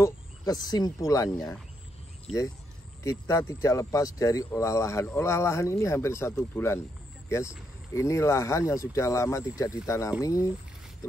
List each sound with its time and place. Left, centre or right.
0.0 s speech: centre
3.0 s speech: centre